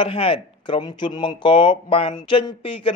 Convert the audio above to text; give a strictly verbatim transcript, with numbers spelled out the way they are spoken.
ហេតុក្រុមជនបង្កបានចេញពីក